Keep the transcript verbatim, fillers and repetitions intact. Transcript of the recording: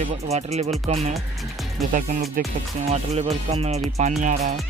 Water level कम है, जैसा कि हम लोग देख सकते हैं वाटर लेवल कम है, अभी पानी आ रहा है।